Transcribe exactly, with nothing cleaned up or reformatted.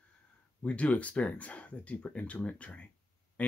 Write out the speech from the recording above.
We do experience the deeper, intimate journey.